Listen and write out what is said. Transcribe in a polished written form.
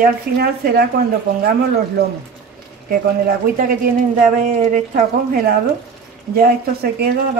Y al final será cuando pongamos los lomos, que con el agüita que tienen de haber estado congelado, ya esto se queda.